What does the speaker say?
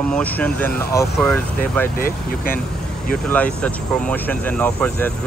Promotions and offers day by day. You can utilize such promotions and offers as well.